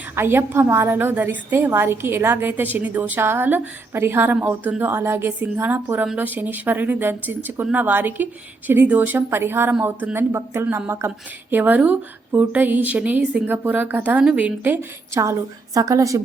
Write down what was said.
అయ్యప్ప మాలలో ధరిస్తే వారికి ఎలాగైతే శని దోషాలు పరిహారం అవుతుందో అలాగే సింగనాపురంలో శనీశ్వరుని దర్శించుకున్న వారికి శని దోషం పరిహారం అవుతుందని భక్తుల నమ్మకం. ఎవరు పూట ఈ శని సింగపుర కథను వింటే చాలు సకల శుభ.